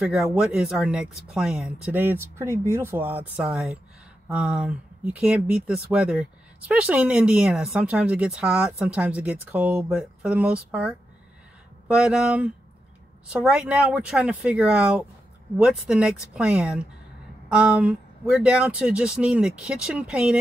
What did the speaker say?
Figure out what is our next plan. Today it's pretty beautiful outside. You can't beat this weather, especially in Indiana. Sometimes it gets hot, sometimes it gets cold, but for the most part. But so right now we're trying to figure out what's the next plan. We're down to just needing the kitchen painted.